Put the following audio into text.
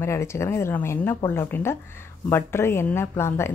மாதிரி அடிச்சுக்கிறேங்க. இதில் நம்ம என்ன போடல அப்படின்னா பட்ரு, எண்ணெய், பிளாந்தா.